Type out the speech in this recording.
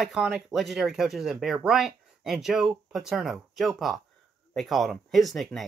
Iconic, legendary coaches in Bear Bryant and Joe Paterno. JoePa, they called him, his nickname.